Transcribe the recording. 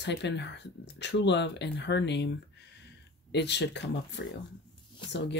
Type in Trewlove and her name, it should come up for you. So